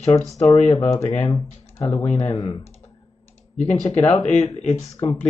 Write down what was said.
Short story about, again, Halloween, and you can check it out. It's